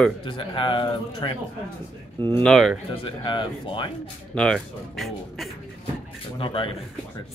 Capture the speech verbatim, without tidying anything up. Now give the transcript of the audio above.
Does it have trample? No. Does it have flying? No. Ooh. It's not Bragging.